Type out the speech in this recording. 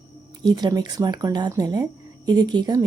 ಈ ಥರ ಮಿಕ್ಸ್ ಮಾಡ್ಕೊಂಡಾದಮೇಲೆ ಇದಕ್ಕೀಗ.